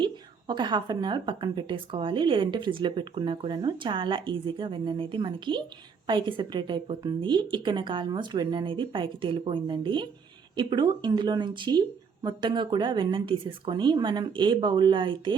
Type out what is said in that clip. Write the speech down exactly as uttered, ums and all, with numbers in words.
ఒక half an hour పక్కన పెట్టేసుకోవాలి. లేదంటే ఫ్రిడ్జ్లో పెట్టుకున్నా కూడాను చాలా ఈజీగా వెన్న అనేది మనకి పైకి సెపరేట్ అయిపోతుంది. ఇక్కడ నాకు ఆల్మోస్ట్ వెన్న అనేది పైకి తేలిపోయిందండి. ఇప్పుడు ఇందులో నుంచి మొత్తంగా కూడా వెన్నను తీసేసుకొని మనం ఏ బౌల్లో అయితే